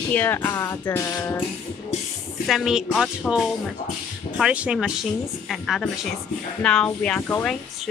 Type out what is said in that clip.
Here are the semi-auto polishing machines and other machines. Now we are going to